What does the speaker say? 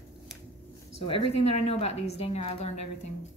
So everything that I know about these, dang near I learned everything.